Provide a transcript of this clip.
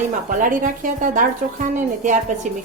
પાણીમાં પલાળી રાખ્યા હતા દાળ ચોખાને, ને ત્યાર પછી.